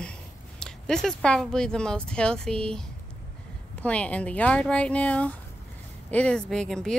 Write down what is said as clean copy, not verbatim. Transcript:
This is probably the most healthy plant in the yard right now. It is big and beautiful.